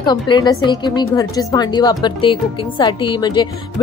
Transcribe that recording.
Complaint असेल की मी घरचीच भांडी वापरते कुकिंगसाठी, म्हणजे.